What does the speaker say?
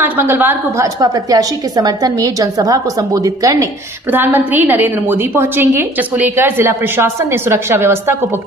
आज मंगलवार को भाजपा प्रत्याशी के समर्थन में जनसभा को संबोधित करने प्रधानमंत्री नरेंद्र मोदी पहुंचेंगे, जिसको लेकर जिला प्रशासन ने सुरक्षा व्यवस्था को पुख्ता।